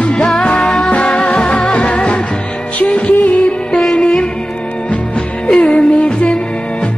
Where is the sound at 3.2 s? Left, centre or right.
Left.